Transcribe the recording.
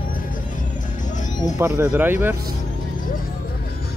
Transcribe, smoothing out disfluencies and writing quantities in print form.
Un par de drivers.